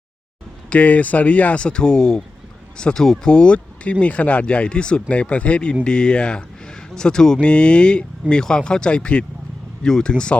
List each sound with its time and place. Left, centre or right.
0.7 s speech: left